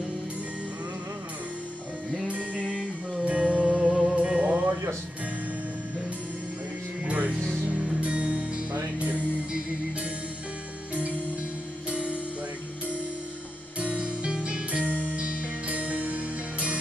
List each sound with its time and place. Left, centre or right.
2.2 s music: right
7.1 s music: right
11.9 s music: right
13.7 s music: right